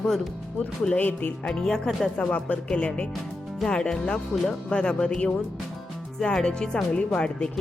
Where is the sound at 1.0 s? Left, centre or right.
Left.